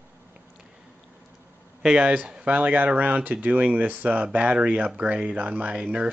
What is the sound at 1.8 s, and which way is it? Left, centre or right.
Speech, centre.